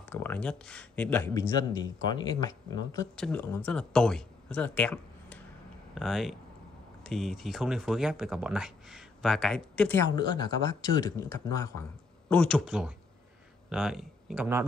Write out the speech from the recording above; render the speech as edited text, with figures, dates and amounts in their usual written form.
Cái bọn này nhất. Thì đẩy bình dân thì có những cái mạch nó rất chất lượng, nó rất là tồi, nó rất là kém. Đấy, thì không nên phối ghép với cả bọn này. Và cái tiếp theo nữa là các bác chơi được những cặp loa khoảng đôi chục rồi. Đấy, những cặp loa.